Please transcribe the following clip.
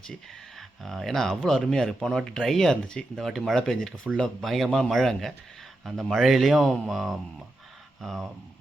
ஏன்னா அவ்வளோ அருமையாக இருக்குது. போன வாட்டி ட்ரையாக இருந்துச்சு, இந்த வாட்டி மழை பெஞ்சிருக்கு. ஃபுல்லாக பயங்கரமான மழை அங்கே. அந்த மழையிலையும்.